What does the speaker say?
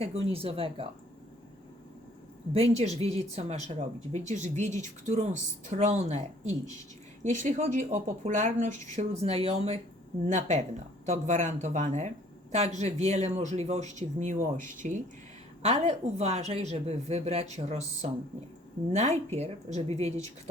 Tego nizowego. Będziesz wiedzieć, co masz robić, będziesz wiedzieć, w którą stronę iść. Jeśli chodzi o popularność wśród znajomych, na pewno to gwarantowane. Także wiele możliwości w miłości, ale uważaj, żeby wybrać rozsądnie. Najpierw, żeby wiedzieć, kto.